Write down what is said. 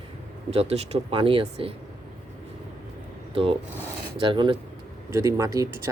যথেষ্ট পানি আছে, তো যার কারণে যদি মাটি একটু।